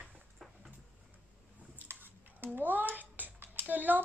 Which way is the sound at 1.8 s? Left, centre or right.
Right.